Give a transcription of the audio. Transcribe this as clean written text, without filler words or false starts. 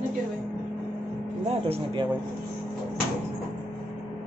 На первой. Да, я тоже на первой.